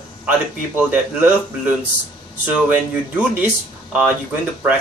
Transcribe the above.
other people that love balloons. So when you do this, you're going to